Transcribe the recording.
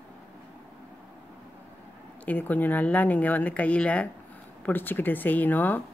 இது கொஞ்சம் நல்லா நீங்கள் வந்து கையில் பிடிச்சிக்கிட்டு செய்யணும்.